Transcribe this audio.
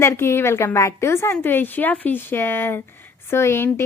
అందరికీ welcome back to Santhu Yashu official. So ఏంటి,